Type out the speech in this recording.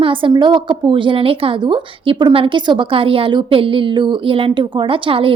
మాసంలో ఒక్క పూజలనే కాదు, ఇప్పుడు మనకి శుభకార్యాలు, పెళ్ళిళ్ళు ఇలాంటివి కూడా చాలా.